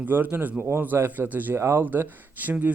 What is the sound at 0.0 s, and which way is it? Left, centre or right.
Speech, right.